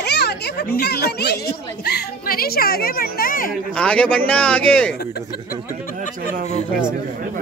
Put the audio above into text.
आगे बढ़ना है मनीष, आगे बढ़ना है, आगे बढ़ना है, आगे।